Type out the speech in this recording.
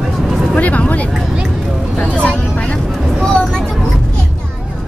Boleh bang, boleh. Tak susah depan lah. Oh, macam bukit.